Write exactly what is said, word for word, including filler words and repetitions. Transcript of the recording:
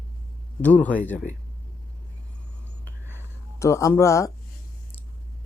দূর হয়ে যাবে। তো আমরা।